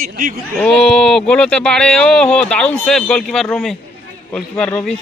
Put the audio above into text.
ও গোল হতে পারে, ও হো দারুণ save goalkeeper Romi, goalkeeper রবি।